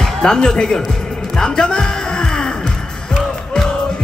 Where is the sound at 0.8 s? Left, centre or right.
Centre.